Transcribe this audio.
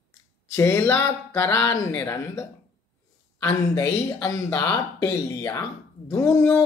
चेला करा निरंद अंधई अंधा टेलिया दूनियों।